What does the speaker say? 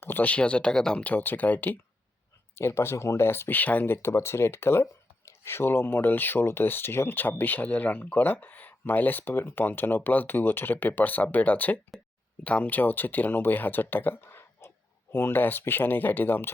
85,000 টাকা দাম চাওয়া হচ্ছে গাড়িটি। এর পাশে হোন্ডা এসপি শাইন দেখতে পাচ্ছি, red colour, 16 model, 16তে registration, 26,000 run করা, মাইলেজ পাবেন 55 প্লাস, 2 বছরের পেপারস আপডেট আছে। দাম চাওয়া হচ্ছে 93,000 টাকা। হোন্ডা এসপি শাইন এই গাড়িটির দাম।